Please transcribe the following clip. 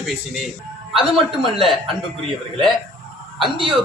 பேசினேன். அது மட்டுமல்ல அன்புக்குரியவர்களே,